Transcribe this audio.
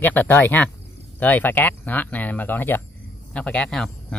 Rất là tơi ha, tơi pha cát đó nè bà con thấy chưa, nó pha cát thấy không?